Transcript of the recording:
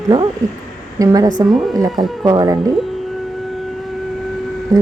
నిమ్మరసము ఇలా కలుపుకోవాలండి.